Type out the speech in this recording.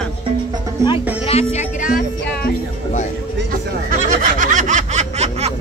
Ay, gracias, gracias. Vaya.